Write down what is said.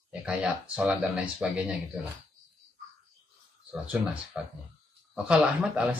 Ya kayak sholat dan lain sebagainya gitulah. Sholat sunnah sifatnya. Waqala Ahmad ala.